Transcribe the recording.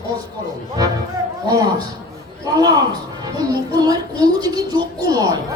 সংস্করণ। Honours honours ওই নুপুর মায়ের কোনো দিকে যোগ্য নয়।